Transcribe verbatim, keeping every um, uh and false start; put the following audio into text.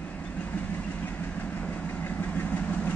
(no speech)